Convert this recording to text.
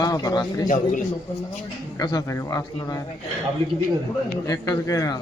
होता रात्री कसा तरी वाचलो नाही. आपले किती? एकच.